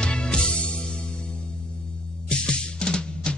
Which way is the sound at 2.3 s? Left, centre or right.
Left.